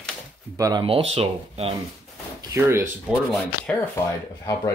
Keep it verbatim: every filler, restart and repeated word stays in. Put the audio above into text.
But I'm also um, curious, borderline terrified of how bright.